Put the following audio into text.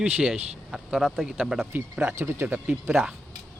শেষ। আর তোরা তো কিতা বেটা পিঁপড়া, ছোট ছোট পিঁপড়া।